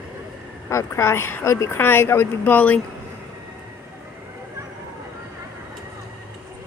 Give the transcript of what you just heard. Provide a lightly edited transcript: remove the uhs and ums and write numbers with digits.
I would cry. I would be crying. I would be bawling.